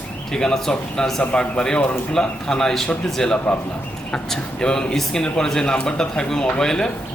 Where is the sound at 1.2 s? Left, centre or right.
Left.